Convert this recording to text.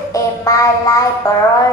In my library.